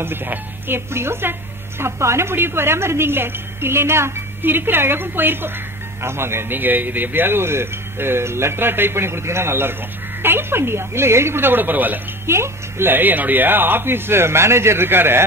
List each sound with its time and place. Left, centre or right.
0.0 s a woman's voice: right